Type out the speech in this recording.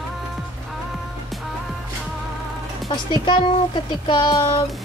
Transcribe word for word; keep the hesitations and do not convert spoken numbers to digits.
Pastikan ketika